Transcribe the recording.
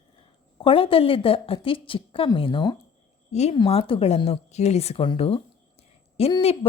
ಕೊಳದಲ್ಲಿದ್ದ ಅತಿ ಚಿಕ್ಕ ಮೀನು ಈ ಮಾತುಗಳನ್ನು ಕೇಳಿಸಿಕೊಂಡು ಇನ್ನಿಬ್ಬರು.